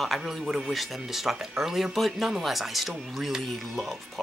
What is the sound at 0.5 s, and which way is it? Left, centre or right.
Speech, centre.